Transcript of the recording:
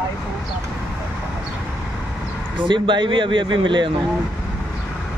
शिव भाई भी अभी अभी मिले हमें।